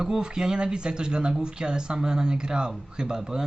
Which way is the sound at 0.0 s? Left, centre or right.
Centre.